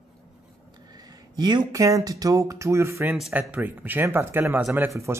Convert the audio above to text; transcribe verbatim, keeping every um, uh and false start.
You can't talk to your friends at break. مش هينفع تتكلم مع زمايلك في الفسحة.